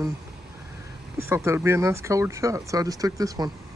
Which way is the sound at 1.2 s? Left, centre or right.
Centre.